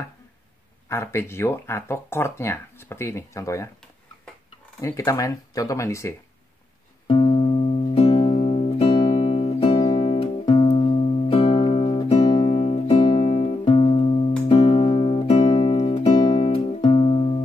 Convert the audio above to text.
Arpeggio atau chordnya. Seperti ini contohnya. Ini kita main, contoh main di C.